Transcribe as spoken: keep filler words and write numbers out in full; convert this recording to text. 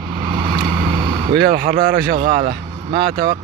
وإلى الحرارة شغالة ما أتوقع.